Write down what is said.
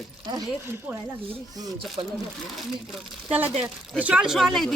अरे, खाली पोळायला लागली रे. चप्पल नाही घातली. त्याला दे, शॉल, शॉल आहे.